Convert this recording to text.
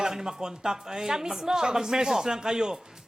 Kailangan nyo makontak. Ay, Siya mismo. Mag-message lang kayo.